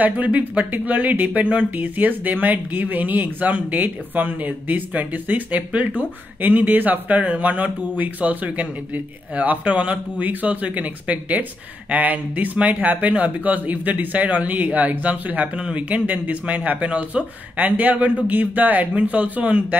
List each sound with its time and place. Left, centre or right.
0.0 s speech: right